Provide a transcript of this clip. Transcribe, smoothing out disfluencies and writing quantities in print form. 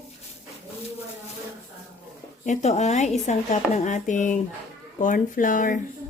Ito ay isang cup ng ating corn flour.